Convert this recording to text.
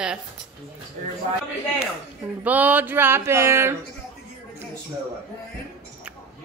Left. Ball dropping.